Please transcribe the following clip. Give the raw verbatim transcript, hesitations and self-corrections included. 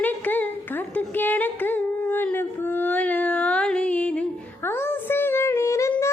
எனக்கு காத்து கிடக்கு உன்னை போல ஆளு இது. ஆசைகள் இருந்தா.